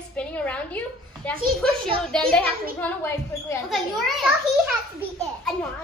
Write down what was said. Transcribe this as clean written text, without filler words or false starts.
Spinning around you, they have to push you, then they have to run away quickly as they can. Okay, you're it. So he has to be it. No.